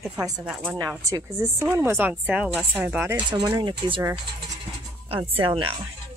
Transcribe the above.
The price of that one now too, because this one was on sale last time I bought it, so I'm wondering if these are on sale now.